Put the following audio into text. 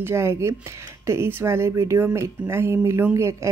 जाएगी। तो इस वाले वीडियो में इतना ही, मिलूंगी एक।